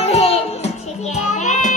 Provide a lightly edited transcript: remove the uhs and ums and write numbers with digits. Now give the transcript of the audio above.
Together.